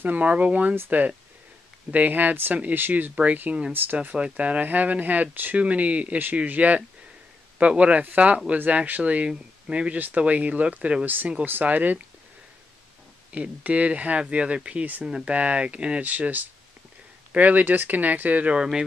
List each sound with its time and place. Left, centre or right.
0.0 s speech: right
3.7 s speech: right
9.9 s speech: right
11.4 s speech: right
13.3 s speech: right
18.5 s speech: centre